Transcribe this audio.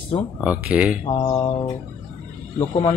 Room. Okay. ଆଉ ଲୋକମାନେ।